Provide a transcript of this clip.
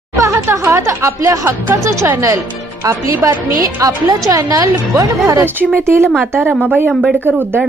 पाहत आहात आपल्या हक्काचं चॅनल, आपली बातमी, आपलं चॅनल वन भारत. पश्चिमेतील माता रमाबाई आंबेडकर उद्यान.